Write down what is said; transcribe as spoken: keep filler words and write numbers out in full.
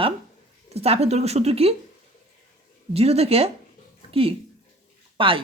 তো চাপের দৈর্ঘ্য সূত্র কি? জিরো থেকে কি পাই।